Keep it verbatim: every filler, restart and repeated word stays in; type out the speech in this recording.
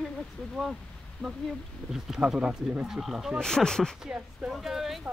That's what. Not you. That's what that mix with Nokia. Yes. Going.